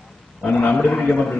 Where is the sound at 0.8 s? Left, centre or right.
Left.